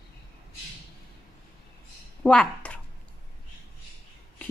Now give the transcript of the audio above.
4.